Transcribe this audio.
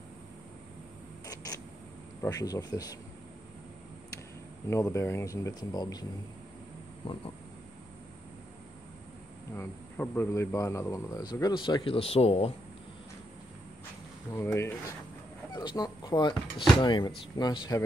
Brushes off this and all the bearings and bits and bobs and whatnot. I'll probably buy another one of those. I've got a circular saw. One of these. It's not quite the same. It's nice having